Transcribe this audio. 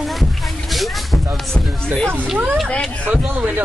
Close all the windows.